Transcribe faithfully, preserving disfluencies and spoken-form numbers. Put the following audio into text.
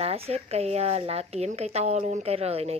Lá xếp cây lá kiếm, cây to luôn, cây rời này.